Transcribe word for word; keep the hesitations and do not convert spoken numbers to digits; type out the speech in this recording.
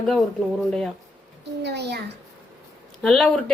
அழகாக உருட்டணும் உருண்டையாக. இந்த மாதிரியா? நல்லா உருட்டு.